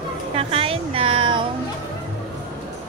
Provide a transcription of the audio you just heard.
Kakain daw.